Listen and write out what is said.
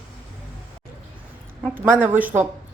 От у мене вийшло.